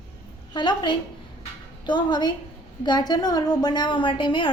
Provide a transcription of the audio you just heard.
hello friend, તો હવે ગાજરનો હલવો બનાવવા માટે મેં